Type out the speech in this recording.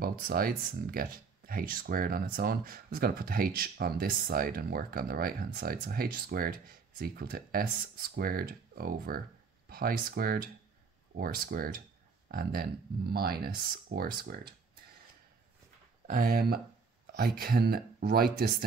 Both sides and get h squared on its own. I'm just going to put the h on this side and work on the right hand side. So h squared is equal to s squared over pi squared r squared and then minus r squared. I can write this